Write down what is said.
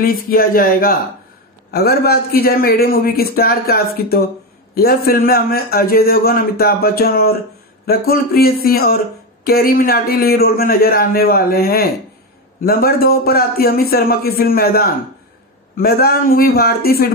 Release किया जाएगा। अगर बात की जाए मेडे मूवी की स्टार कास्ट की तो यह फिल्म में हमें अजय देवगन, अमिताभ बच्चन और रकुल प्रीत सिंह और carry Minati lead role में नजर आने वाले हैं। नंबर 2 पर आती है अमित शर्मा की फिल्म मैदान। मैदान मूवी भारतीय।